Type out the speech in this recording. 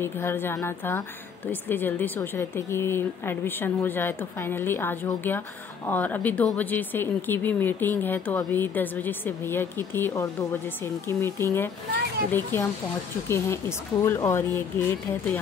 घर जाना था, तो इसलिए जल्दी सोच रहे थे कि एडमिशन हो जाए, तो फाइनली आज हो गया। और अभी 2 बजे से इनकी भी मीटिंग है, तो अभी 10 बजे से भैया की थी और 2 बजे से इनकी मीटिंग है। तो देखिए हम पहुंच चुके हैं स्कूल और ये गेट है, तो यहाँ।